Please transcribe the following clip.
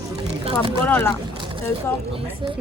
Popcorn കൊള്ളാം.